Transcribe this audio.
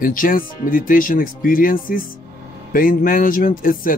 Enhance meditation experiences, pain management, etc.